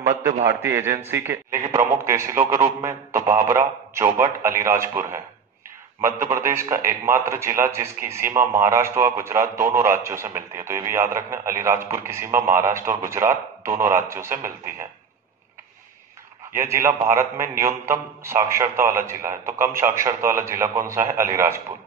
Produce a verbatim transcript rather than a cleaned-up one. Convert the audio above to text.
मध्य भारतीय एजेंसी के की प्रमुख तहसीलों के रूप में तो भाबरा, जोबट, अलीराजपुर है। मध्य प्रदेश का एकमात्र जिला जिसकी सीमा महाराष्ट्र और गुजरात दोनों राज्यों से मिलती है, तो ये भी याद रखना, अलीराजपुर की सीमा महाराष्ट्र और गुजरात दोनों राज्यों से मिलती है। यह जिला भारत में न्यूनतम साक्षरता वाला जिला है, तो कम साक्षरता वाला जिला कौन सा है? अलीराजपुर।